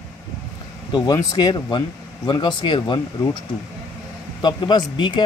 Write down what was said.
तो 1 स्क्वायर 1, 1 का स्क्वायर 1 √2। तो आपके पास बी का।